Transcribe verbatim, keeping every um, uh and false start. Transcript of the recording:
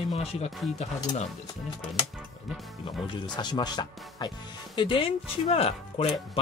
い回しが効いたはずなんですよね。これね。これね。今モジュール挿しました。はい。で、電池は、これ、